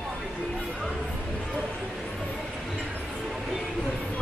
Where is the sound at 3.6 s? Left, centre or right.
Centre.